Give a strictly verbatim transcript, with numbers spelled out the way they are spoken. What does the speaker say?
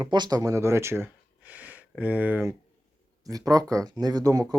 Пошта в мене, до речі, е, відправка невідомо коли.